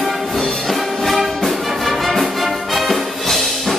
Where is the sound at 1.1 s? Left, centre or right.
Centre.